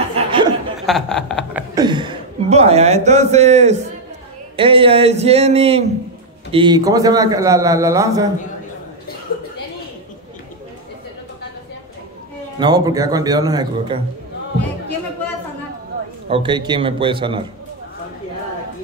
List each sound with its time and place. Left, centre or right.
0.1 s chuckle: centre
0.8 s speech: centre
1.8 s a man's voice: centre
12.5 s a man's voice: centre
16.3 s a man's voice: centre